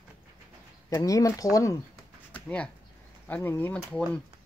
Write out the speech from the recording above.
อย่างนี้มันทน เนี่ย อันอย่างนี้มันทน